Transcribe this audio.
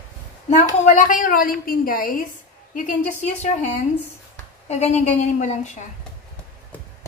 Now, kung wala kayong rolling pin, guys, you can just use your hands. Ganyan-ganyanin mo lang siya.